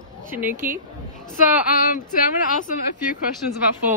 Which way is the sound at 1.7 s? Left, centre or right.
Left.